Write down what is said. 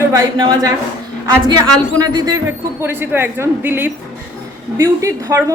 Vibe নেওয়া যাক। আজকে আলপনাদিদের খুব পরিচিত একজন দিলীপ, বিউটির ধর্ম।